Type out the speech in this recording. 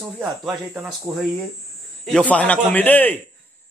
Viado, tô ajeitando as correias. E eu fazendo a comida aí.